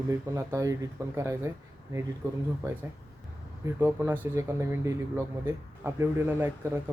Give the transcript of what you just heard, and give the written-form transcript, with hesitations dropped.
पण आता एडिट पण करायचं आहे आणि एडिट करून झोपायचं आहे. भेटू आपण असेच एका नवीन डेली ब्लॉगमध्ये. आपल्या व्हिडिओला लाईक करा.